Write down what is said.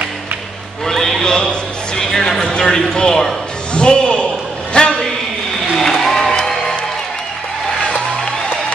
For the Eagles, senior number 34, Cole Helly.